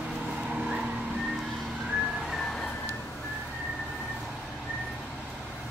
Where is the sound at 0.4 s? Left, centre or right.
Centre.